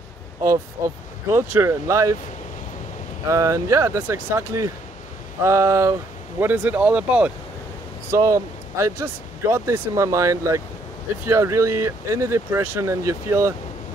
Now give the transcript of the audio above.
of culture and life. And yeah, that's exactly what is it all about. So I just got this in my mind, like, if you are really in a depression and you feel